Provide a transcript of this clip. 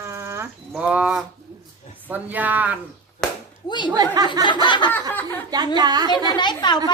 บ่ สัญญาณ อุ้ย จ้าจ้า เป็นอะไรเป่า